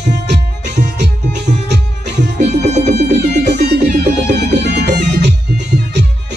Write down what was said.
(no speech)